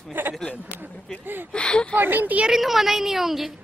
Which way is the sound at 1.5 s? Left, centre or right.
Left.